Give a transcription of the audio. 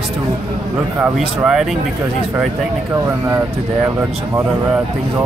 To look how he's riding because he's very technical, and today I learned some other things.